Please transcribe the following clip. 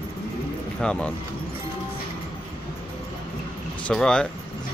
Come on. It's all right.